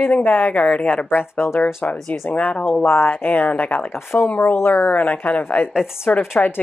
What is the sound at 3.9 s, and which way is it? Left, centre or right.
Speech, left.